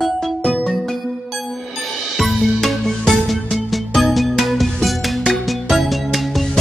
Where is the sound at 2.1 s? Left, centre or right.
Centre.